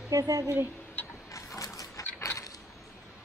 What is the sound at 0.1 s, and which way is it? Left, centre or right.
Speech, right.